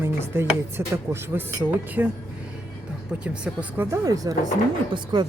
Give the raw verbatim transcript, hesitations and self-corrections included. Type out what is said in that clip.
Мені здається, також високі. Так, потім все поскладаю, зараз зніму і поскладаю.